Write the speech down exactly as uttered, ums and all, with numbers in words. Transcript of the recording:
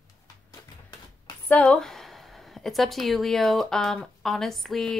So it's up to you, Leo. Um, honestly,